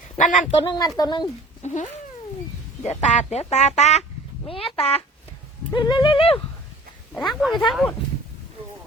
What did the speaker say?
นั่นนั่นตัวหนึงนั่นตัวหนึงอื้อหือเดี๋ยวตาเดี๋ยวตาตาเมียตา เร็วเร็วเร็วเร็ว ไปทางพุ่นไปทางพุ่น